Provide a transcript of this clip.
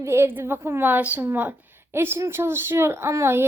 Bir evde bakım maaşım var. Eşim çalışıyor ama.